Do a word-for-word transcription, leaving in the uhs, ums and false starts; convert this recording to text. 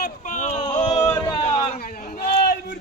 Morya.